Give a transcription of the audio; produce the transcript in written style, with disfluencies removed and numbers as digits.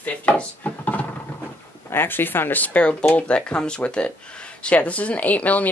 50s. I actually found a spare bulb that comes with it. So yeah, this is an 8mm.